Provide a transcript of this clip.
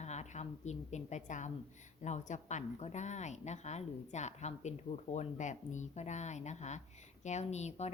นะคะทำกินเป็นประจำ เราจะปั่นก็ได้นะคะ หรือจะทำเป็นทูโทนแบบนี้ก็ได้นะคะ แก้วนี้ก็